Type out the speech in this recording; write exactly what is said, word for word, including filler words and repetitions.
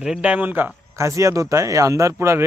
Red diamond का खासियत होता है, ये अंदर पूरा।